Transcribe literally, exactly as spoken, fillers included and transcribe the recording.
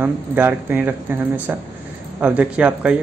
हम डार्क पे ही रखते हैं हमेशा। अब देखिए आपका ये।